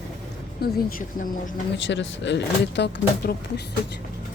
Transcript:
Ну, вінчик не можна. Ми через літак не пропустять.